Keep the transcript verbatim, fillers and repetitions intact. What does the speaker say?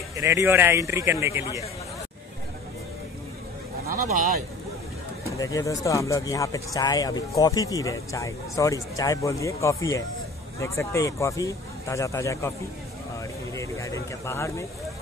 Ready हो रहा है एंट्री करने के लिए। ना भाई। देखिए दोस्तों, हम लोग यहाँ पे चाय, अभी कॉफ़ी पी रहे हैं, चाय सॉरी चाय बोल दिए, कॉफ़ी है। देख सकते हैं ये कॉफ़ी, ताज़ा ताज़ा कॉफ़ी। और ईडन गार्डन के बाहर में।